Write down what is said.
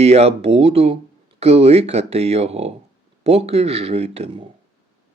Я буду кликати його, поки житиму.